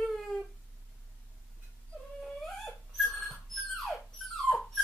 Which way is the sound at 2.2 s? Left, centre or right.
Centre.